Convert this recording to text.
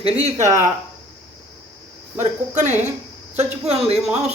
తెలియక మరి కుక్కని చచ్చిపోయింది, మాంసం.